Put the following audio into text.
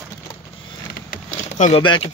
I'll go back and